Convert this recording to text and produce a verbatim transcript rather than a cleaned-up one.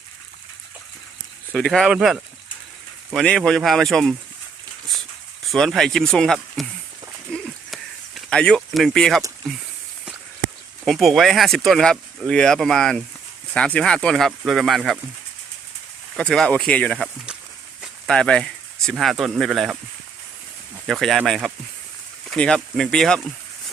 สวัสดีครับเพื่อนๆ วันนี้ผมจะพามาชมสสวนไผ่กิมซุงครับ อายุหนึ่งปีครับ ผมปลูกไว้ห้าสิบต้นครับ เหลือประมาณสามสิบห้าต้นครับ โดยประมาณครับ ก็ถือว่าโอเคอยู่นะครับ ตายไปสิบห้าต้นไม่เป็นไรครับ เดี๋ยวขยายใหม่ครับ นี่ครับหนึ่งปีครับ